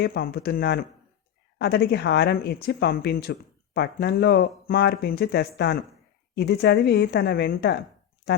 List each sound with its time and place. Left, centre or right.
0.0 s speech: left